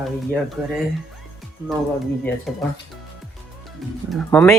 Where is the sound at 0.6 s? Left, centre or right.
Centre.